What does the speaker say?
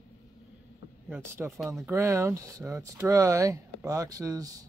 Got stuff on the ground, so it's dry. Boxes.